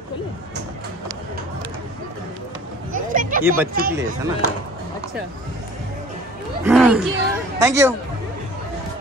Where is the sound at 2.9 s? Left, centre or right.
Right.